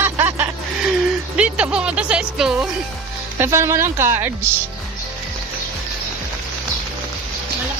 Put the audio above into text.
Dito pumunta sa school. May pa naman ang cards.